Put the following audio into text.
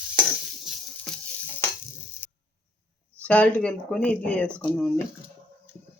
Salt కలుపుకొని ఇడ్లీ వేసుకుందామండి.